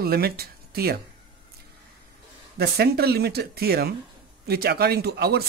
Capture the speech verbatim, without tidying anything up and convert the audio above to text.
Limit theorem. The central limit theorem, which according to our